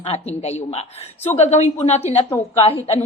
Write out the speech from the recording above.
Ating gayuma. So gagawin po natin ito kahit anong